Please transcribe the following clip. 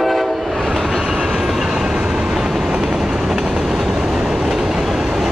(no speech)